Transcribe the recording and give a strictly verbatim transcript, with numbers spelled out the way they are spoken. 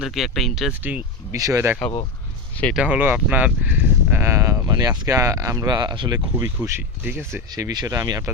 আপনাদেরকে একটা ইন্টারেস্টিং বিষয় দেখাবো, সেটা হলো আপনার মানে আজকে আমরা আসলে খুবই খুশি, ঠিক আছে? সেই বিষয়টা আমি আপনাদের।